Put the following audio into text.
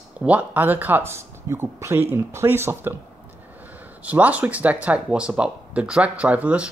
What other cards you could play in place of them? So last week's deck tag was about the Drag Driverless